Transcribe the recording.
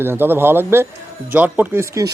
যাদের ভালো লাগবে ঝটপট স্ক্রিন।